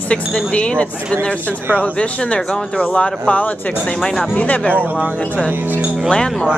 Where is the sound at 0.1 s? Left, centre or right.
Left.